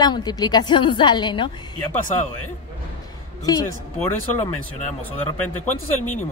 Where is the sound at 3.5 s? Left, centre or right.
Centre.